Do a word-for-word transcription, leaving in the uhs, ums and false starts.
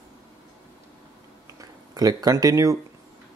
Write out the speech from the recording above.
Click continue.